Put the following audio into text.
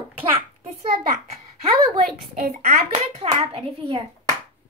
Clap this one back. How it works is I'm gonna clap, and if you hear.